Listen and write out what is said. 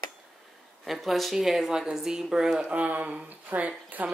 And plus she has like a zebra print coming.